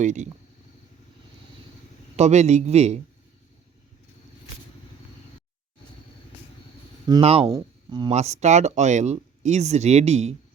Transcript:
তৈরি। তবে লিখবে, Now mustard oil is ready.